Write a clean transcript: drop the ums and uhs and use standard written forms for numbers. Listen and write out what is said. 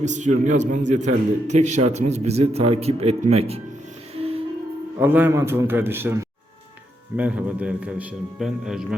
İstiyorum yazmanız yeterli. Tek şartımız bizi takip etmek. Allah'a emanet olun kardeşlerim. Merhaba değerli kardeşlerim. Ben Ercüment.